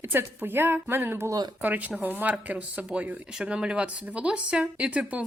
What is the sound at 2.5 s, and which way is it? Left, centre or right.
Speech, centre.